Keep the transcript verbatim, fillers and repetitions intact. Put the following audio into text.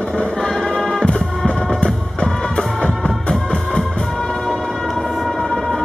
(no speech)